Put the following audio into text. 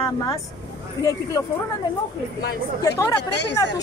Μας κυκλοφορούν ανενόχλητοι. Και τώρα πρέπει να τους